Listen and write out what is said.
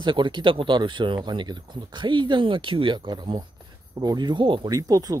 これ来たことある人にわかんないけど、この階段が急やからもう、これ降りる方はこれ一方通。